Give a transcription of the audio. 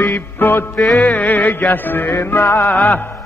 Ποτέ για σένα.